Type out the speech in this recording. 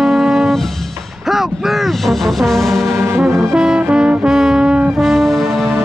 Help me!